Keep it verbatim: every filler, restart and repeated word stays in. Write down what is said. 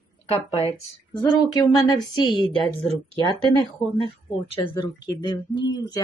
Капець. З руки в мене всі їдять з руки, а ти не, хо- не хоче з руки. Див, ні, взяв.